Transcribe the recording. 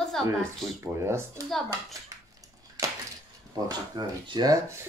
Tu jest twój pojazd. Zobacz. Poczekajcie.